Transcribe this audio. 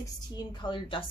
16 color dust.